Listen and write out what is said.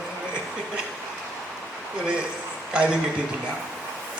ഒരു കാര്യം കിട്ടിയിട്ടില്ല.